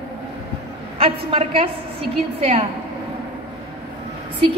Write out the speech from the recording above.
Hatz markaz zikintzea.